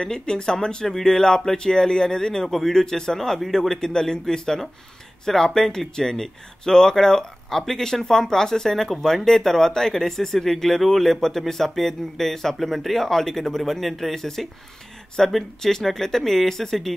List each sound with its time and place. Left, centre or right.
0.1 s speech: left
0.8 s speech: centre
2.4 s speech: centre
2.7 s speech: centre
3.5 s speech: centre